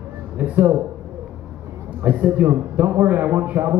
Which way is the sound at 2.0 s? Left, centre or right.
Right.